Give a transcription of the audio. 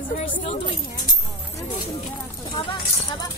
We're still doing handball. How about?